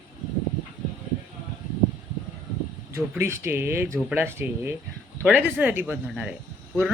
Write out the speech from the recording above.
झोपडी stay, झोपडा stay थोड्या दिवसासाठी बंद होणार आहे. पूर्ण.